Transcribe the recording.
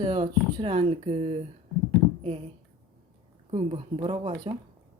추출한 뭐라고 하죠?